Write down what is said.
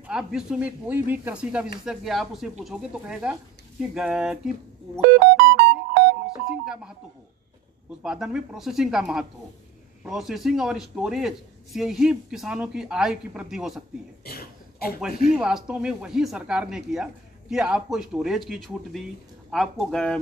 आप विश्व में कोई भी कृषि का विशेषज्ञ आप उसे पूछोगे तो कहेगा कि उत्पादन में प्रोसेसिंग का महत्व हो, उत्पादन में प्रोसेसिंग का महत्व हो। प्रोसेसिंग और स्टोरेज से ही किसानों की आय की वृद्धि हो सकती है। और वही वास्तव में वही सरकार ने किया कि आपको स्टोरेज की छूट दी, आपको।